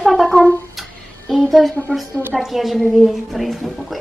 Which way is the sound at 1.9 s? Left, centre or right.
Left.